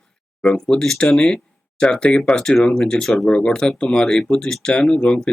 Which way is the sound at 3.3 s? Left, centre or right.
Centre.